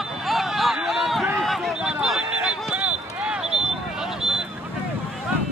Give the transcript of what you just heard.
You and Andreas sort that out.